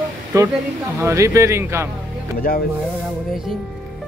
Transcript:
હા, રિપેરિંગ કામ. મજા આવે. મારું નામ ઉદયસિંહ.